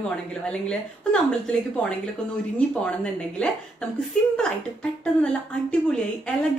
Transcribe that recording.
പോകണമെങ്കിലോ അല്ലെങ്കിൽ ഒന്ന് അമ്പലത്തിലേക്ക് പോകണമെങ്കിലൊക്കെ ഒന്ന് ഒരുങ്ങി പോകണമെന്നുണ്ടെങ്കിൽ നമുക്ക് സിമ്പിൾ ആയിട്ട് പെട്ടെന്ന് നല്ല അടിപൊളിയായി.